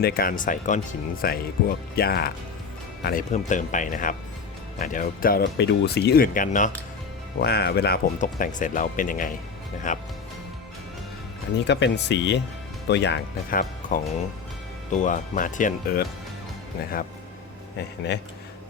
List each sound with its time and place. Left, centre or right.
0.0 s speech: left
11.6 s speech: left
17.7 s speech: left